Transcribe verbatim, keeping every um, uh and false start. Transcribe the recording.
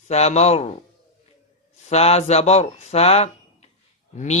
সামর, সা জবর সা।